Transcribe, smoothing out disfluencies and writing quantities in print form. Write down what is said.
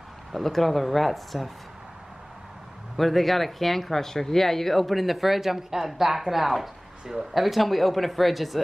But look at all the rat stuff. What do they got? A can crusher. Yeah, you open in the fridge, I'm backing out. Every time we open a fridge, it's